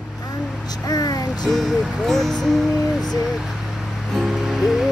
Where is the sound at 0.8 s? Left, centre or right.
Left.